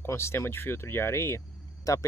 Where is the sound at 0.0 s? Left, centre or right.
Left.